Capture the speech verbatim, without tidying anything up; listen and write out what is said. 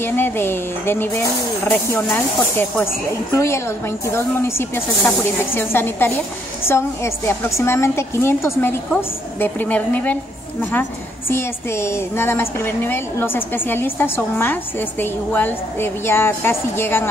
Viene de, de nivel regional porque pues incluye los veintidós municipios esta jurisdicción sanitaria, son este, aproximadamente quinientos médicos de primer nivel. Ajá. Sí, este, nada más primer nivel. Los especialistas son más, este, igual eh, ya casi llegan a